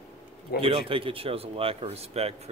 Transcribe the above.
You don't think it shows a lack of respect for